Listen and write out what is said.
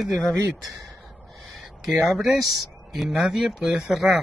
De David, que abres y nadie puede cerrar.